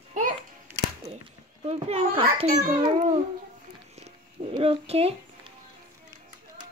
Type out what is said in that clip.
네, 볼펜 같은 거로 이렇게.